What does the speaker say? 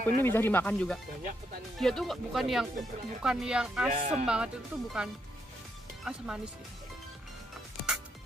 Ini bisa dimakan juga. Dia tuh bukan yang asem banget, itu tuh bukan asam manis gitu.